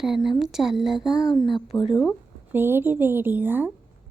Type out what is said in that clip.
చల్లగా ఉన్నప్పుడు వేడి వేడిగా.